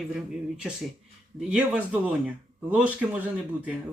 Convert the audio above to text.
Часи. Є у вас долоня, ложки може не бути.